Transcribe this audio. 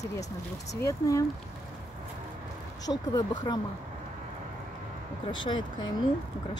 Интересно, двухцветная шелковая бахрома украшает кайму, украшает.